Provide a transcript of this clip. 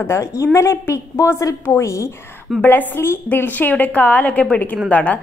ഇന്നലെ ബിഗ് ബോസിൽ പോയി ബ്ലെസ്ലി ദിൽഷയുടെ കാലൊക്കെ പിടിക്കുന്നതാണ്.